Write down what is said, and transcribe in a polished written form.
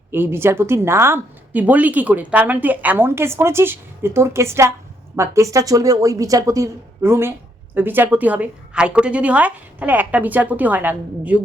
এই বিচারপতির নাম তুই বললি কী করে? তার মানে তুই এমন কেস করেছিস যে তোর কেসটা বা কেসটা চলবে ওই বিচারপতির রুমে, ওই বিচারপতি হবে। হাইকোর্টে যদি হয় তাহলে একটা বিচারপতি হয় না।